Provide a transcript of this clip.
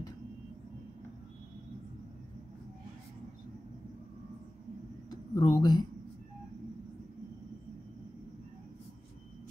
रोग है।